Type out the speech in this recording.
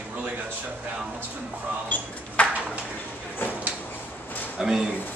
Really got shut down. What's been the problem? I mean,